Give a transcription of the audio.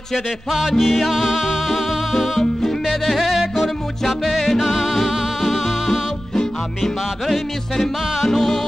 De España me dejé con mucha pena a mi madre y mis hermanos.